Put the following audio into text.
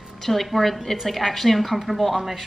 To like where it's like actually uncomfortable on my